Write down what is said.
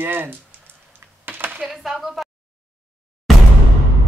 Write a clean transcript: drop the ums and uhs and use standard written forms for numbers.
Bien. ¿Quieres algo?